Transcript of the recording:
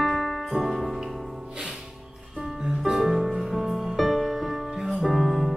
난 두려워.